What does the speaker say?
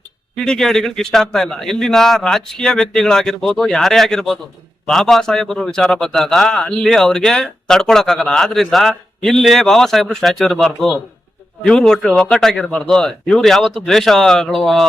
ಕಿಡಿಗೇಡಿಗಳಿಗೆ ಇಷ್ಟ ಆಗ್ತಾ ಇಲ್ಲ. ಇಲ್ಲಿನ ರಾಜಕೀಯ ವ್ಯಕ್ತಿಗಳಾಗಿರ್ಬೋದು, ಯಾರೇ ಆಗಿರ್ಬೋದು, ಬಾಬಾ ಸಾಹೇಬರು ವಿಚಾರ ಬಂದಾಗ ಅಲ್ಲಿ ಅವ್ರಿಗೆ ತಡ್ಕೊಳಕ್ಕಾಗಲ್ಲ. ಆದ್ರಿಂದ ಇಲ್ಲಿ ಬಾಬಾ ಸಾಹೇಬ್ರು ಸ್ಟ್ಯಾಚ್ಯೂ ಇರಬಾರ್ದು, ಇವ್ರು ಒಗ್ಗಟ್ಟಾಗಿರ್ಬಾರ್ದು, ಇವ್ರು ಯಾವತ್ತು ದ್ವೇಷಗಳು.